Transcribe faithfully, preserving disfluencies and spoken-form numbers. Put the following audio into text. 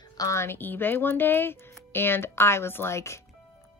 On eBay one day, and I was like,